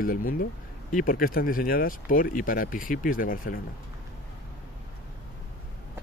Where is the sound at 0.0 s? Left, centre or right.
Left.